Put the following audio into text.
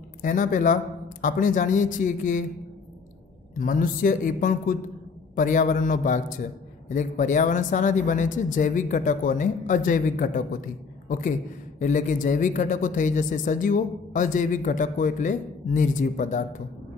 એના પહેલાં આપણે જાણીએ છીએ કે મનુષ્ય એ પણ ખુદ પર્યાવરણનો ભાગ છે. એટલે કે પર્યાવરણ શાનાથી બને છે? જૈવિક ઘટકો અને અજૈવિક ઘટકોથી. ઓકે, એટલે કે જૈવિક ઘટકો થઈ જશે સજીવો, અજૈવિક ઘટકો એટલે નિર્જીવ પદાર્થો.